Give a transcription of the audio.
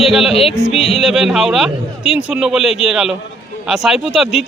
এগিয়ে গেল XB11 Howrah, 3-0 গোলে এগিয়ে গেল। আর সাইফু তার দ্বিতীয়।